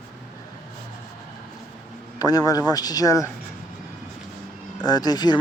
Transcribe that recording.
Ponieważ właściciel tej firmy.